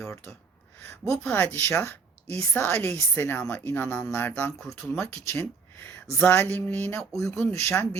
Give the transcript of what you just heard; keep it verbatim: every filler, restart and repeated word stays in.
Bu padişah İsa aleyhisselama inananlardan kurtulmak için zalimliğine uygun düşen bir